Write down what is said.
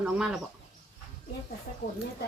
ออกมาแล้วบ่ ยังแต่สะกดยังแต่